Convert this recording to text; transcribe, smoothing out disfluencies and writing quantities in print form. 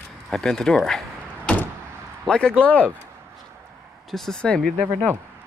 I bent the door. Like a glove. Just the same, you'd never know.